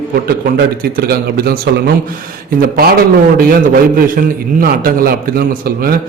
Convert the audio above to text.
போட்டு கொண்டாடி தீர்த்திருக்காங்க அப்படி தான் சொல்லணும். இந்த பாடலோடைய அந்த வைப்ரேஷன் இன்னும் அடங்கலை அப்படி தான் நான் சொல்வேன்.